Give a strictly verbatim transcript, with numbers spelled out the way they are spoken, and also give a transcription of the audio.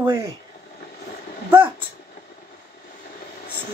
Away. But